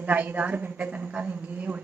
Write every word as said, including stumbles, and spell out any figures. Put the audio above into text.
ಐದಾರು ಗಂಟೆ ತನಕ ಹಿಂಗೆ.